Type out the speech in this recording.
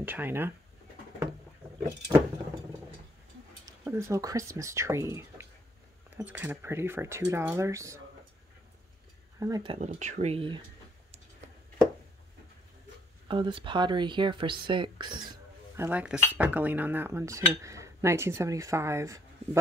China. Look at this little Christmas tree. That's kind of pretty for $2. I like that little tree. Oh, this pottery here for $6. I like the speckling on that one too. 1975.